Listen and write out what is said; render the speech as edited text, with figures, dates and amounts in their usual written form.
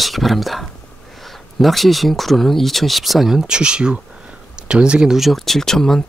시기 바랍니다. 낚시 싱크로는 2014년 출시 후 전세계 누적 7천만.